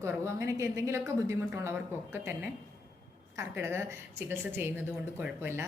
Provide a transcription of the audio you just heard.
കുറവോ അങ്ങനെയൊക്കെ എന്തെങ്കിലുമൊക്കെ ബുദ്ധിമുട്ടുള്ളവർക്കൊക്കെ തന്നെ കർക്കിടക ചികിത്സ ചെയ്യുന്നത് കൊണ്ട് കുഴപ്പമില്ല.